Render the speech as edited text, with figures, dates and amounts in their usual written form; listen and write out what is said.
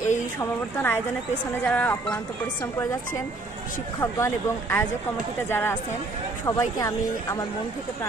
এই সমাবর্তন আয়োজনের পেছনে যারা অক্লান্ত পরিশ্রম করে যাচ্ছেন, শিক্ষকগণ এবং আয়োজক কমিটিতে যারা আছেন, সবাইকে আমি আমার মন থেকে প্রাণ।